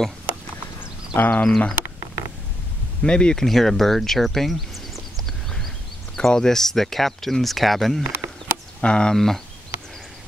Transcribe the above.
Maybe you can hear a bird chirping. Call this the captain's cabin.